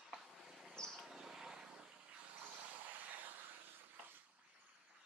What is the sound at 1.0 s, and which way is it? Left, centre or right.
Vehicle, centre.